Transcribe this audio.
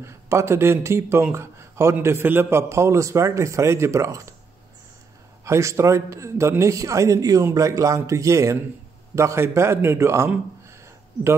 Bat to dän Tietpunkt hauden de Filippa Paulus werkjlich Freid jebrocht. Hee streed daut nich eenen Uagenblekj lang doajäajen, doch hee bäd nu doarom, daut